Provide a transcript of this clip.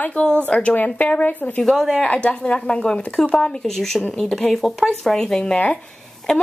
Michaels or Joann Fabrics, and if you go there, I definitely recommend going with the coupon because you shouldn't need to pay full price for anything there. And